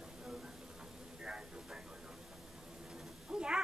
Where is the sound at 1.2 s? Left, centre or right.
Centre.